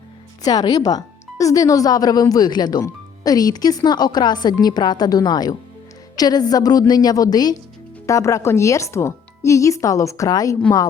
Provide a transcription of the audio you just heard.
Ця риба з динозавровим виглядом – рідкісна окраса Дніпра та Дунаю. Через забруднення води та браконьєрство її стало вкрай мало.